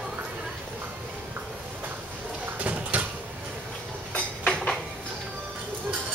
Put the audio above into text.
(no speech)